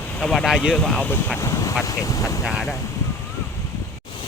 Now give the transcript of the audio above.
ถ้าว่าได้เยอะก็เอาไปผัดเผ็ดผัดชาได้